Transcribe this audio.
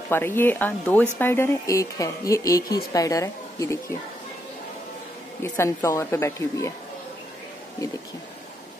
पर ये दो स्पाइडर है, एक है, ये एक ही स्पाइडर है। ये देखिए, ये सनफ्लावर पे बैठी हुई है, ये देखिए।